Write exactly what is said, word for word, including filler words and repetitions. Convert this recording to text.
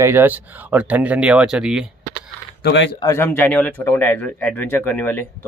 Guys आज और ठंडी ठंडी हवा चल रही है। तो गाइस आज हम जाने वाले छोटा मोटा एडवेंचर करने वाले। तो।